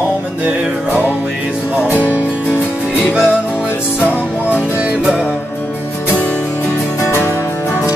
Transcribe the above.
And they're always alone, even with someone they love.